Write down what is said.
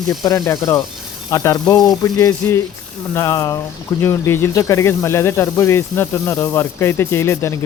చెప్పారంటే ఎక్కడో. ఆ టర్బో ఓపెన్ చేసి కొంచెం డీజిల్తో కడిగేసి మళ్ళీ అదే టర్బో వేసినట్టున్నారు. వర్క్ అయితే చేయలేదు దానికి.